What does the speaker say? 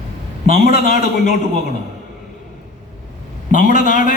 നമ്മുടെ നാട് മുന്നോട്ട് പോകണം. നമ്മുടെ നാട്.